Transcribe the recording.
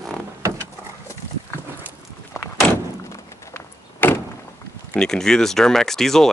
And you can view this Duramax diesel